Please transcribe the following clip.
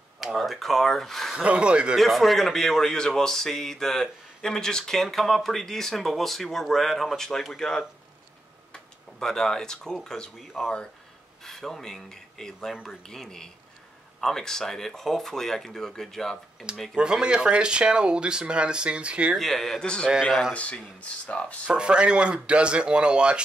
The car. If we're going to be able to use it, we'll see. The images can come out pretty decent, but we'll see where we're at, how much light we got. But it's cool because we are filming a Lamborghini. I'm excited. Hopefully I can do a good job in making We're filming it for his channel, but we'll do some behind the scenes here. Yeah, this is behind the scenes stuff. So. For anyone who doesn't want to watch